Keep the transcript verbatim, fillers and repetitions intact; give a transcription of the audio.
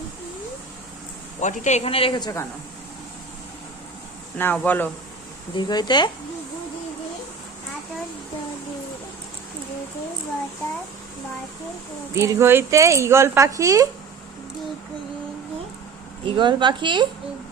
পটিটা এখানে রেখেছো কেন? নাও বলো, দীর্ঘইতে। দীর্ঘইতে ঈগল পাখি, ঈগল পাখি।